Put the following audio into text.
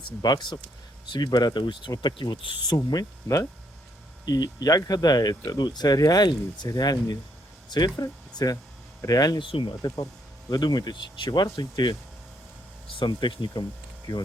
Баксів, собі берете ось от такі от суми, да? І як гадаєте, ну, це реальні цифри, це реальні суми. А тепер ви думаєте, чи варто йти сантехніком?